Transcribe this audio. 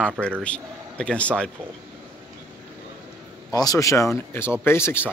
Operators against Sidepull. Also shown is all basic